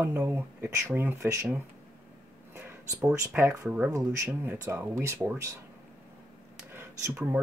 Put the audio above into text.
No Extreme Fishing. Sports Pack for Revolution, it's Wii Sports. Super